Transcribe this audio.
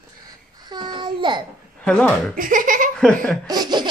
Hello. Hello.